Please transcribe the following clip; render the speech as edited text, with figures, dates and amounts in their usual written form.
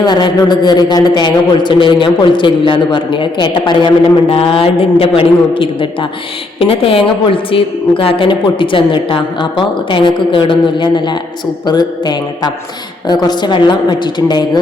പറഞ്ഞുകൊണ്ട് കയറിക്കാണ്ട് തേങ്ങ പൊളിച്ചിട്ടുണ്ടായിരുന്നു. ഞാൻ പൊളിച്ചു തരില്ല എന്ന് പറഞ്ഞു. അത് കേട്ടപ്പാടെ ഞാൻ പിന്നെ മിണ്ടാണ്ട് എന്റെ പണി നോക്കിയിരുന്നിട്ടാ. പിന്നെ തേങ്ങ പൊളിച്ച് കാക്കനെ പൊട്ടിച്ച് തന്നിട്ടാ. അപ്പോൾ തേങ്ങക്ക് കേടൊന്നുമില്ല, നല്ല സൂപ്പർ തേങ്ങ ട്ടാ. കുറച്ച് വെള്ളം വറ്റിയിട്ടുണ്ടായിരുന്നു.